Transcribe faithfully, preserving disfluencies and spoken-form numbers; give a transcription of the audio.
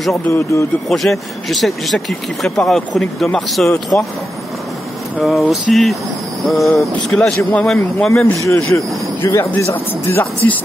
Genre de, de, de projet. Je sais, je sais qu'il qu'il prépare Chronique de Mars trois euh, aussi, euh, puisque là j'ai moi-même, moi-même je, je, je vais vers des, arti- des artistes.